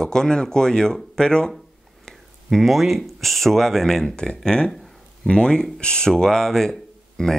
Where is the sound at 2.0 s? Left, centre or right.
Centre.